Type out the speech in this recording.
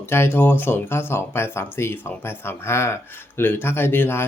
ใจโทร 0928342835 หรือทัก ID ไลน์